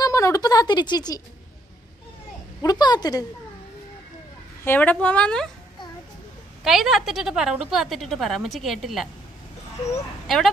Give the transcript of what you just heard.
ഉടുപ്പ് താത്തിരി ചേച്ചി, ഉടുപ്പ് താത്തിര്. എവിടെ പോവാന്ന്? കൈ താത്തിട്ടിട്ട് പറ, ഉടുപ്പ് താത്തിട്ടിട്ട് പറ. അമ്മച്ചി കേട്ടില്ല. എവിടെ?